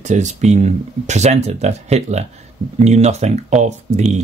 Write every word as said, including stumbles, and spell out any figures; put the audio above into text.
It has been presented that Hitler knew nothing of the